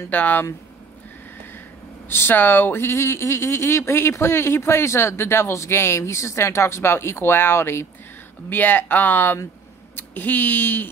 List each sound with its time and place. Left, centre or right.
0.1 s speech: left
2.0 s speech: left